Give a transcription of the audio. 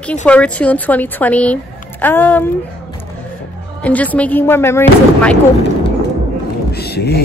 Looking forward to in 2020, and just making more memories with Michael. Oh shit.